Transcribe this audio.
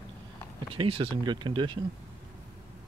The case is in good condition.